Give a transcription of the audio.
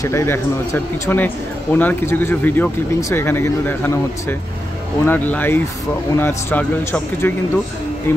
সেটাই দেখানো হচ্ছে। আর পিছনে ওনার কিছু কিছু ভিডিও ক্লিপিংসও এখানে কিন্তু দেখানো হচ্ছে। ওনার লাইফ, ওনার স্ট্রাগল সব কিছুই কিন্তু এই।